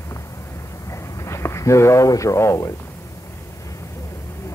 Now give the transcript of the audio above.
Nearly always or always.